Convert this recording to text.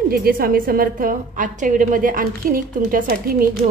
जय जय स्वामी समर्थ. आजच्या व्हिडिओमध्ये आणखीन एक तुमच्यासाठी मी घेऊन